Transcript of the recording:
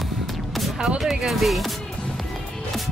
How old are you gonna be?